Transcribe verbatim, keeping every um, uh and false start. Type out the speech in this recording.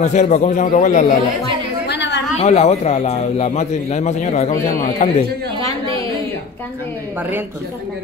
Selva, ¿cómo se llama tu abuela? La, la... Juana Barrientos. No, la otra, la, la, más, la misma señora, ¿cómo se llama? Cande. Cande, Cande. Barrientos.